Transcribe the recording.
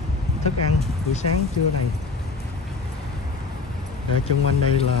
Thức ăn buổi sáng trưa này. Ở chung quanh đây là.